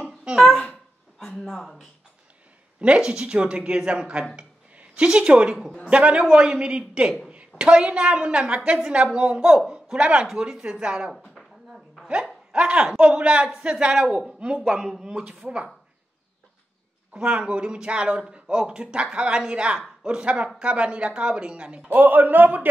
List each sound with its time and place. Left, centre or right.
0.0 s babbling: right
1.4 s speech: centre
2.8 s a woman's voice: right
4.4 s a sound: right
5.9 s a woman's voice: right
11.2 s a sound: centre
12.5 s a woman's voice: right
17.1 s a woman's voice: right
21.8 s a man's voice: right